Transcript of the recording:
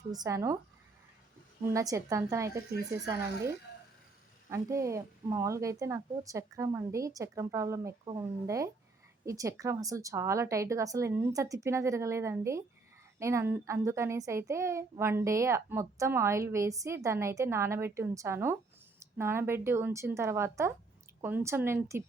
చూశాను. ఉన్న చెత్త అంతా అయితే తీసేసానండి. అంటే మామూలుగా అయితే నాకు చక్రం అండి, చక్రం ప్రాబ్లం ఎక్కువ ఉండే. ఈ చక్రం అసలు చాలా టైట్గా, అసలు ఎంత తిప్పినా తిరగలేదండి. నేను అందుకనేసి అయితే వన్ డే మొత్తం ఆయిల్ వేసి దాన్ని అయితే నానబెట్టి ఉంచాను. నానబెట్టి ఉంచిన తర్వాత కొంచెం నేను తిప్పి.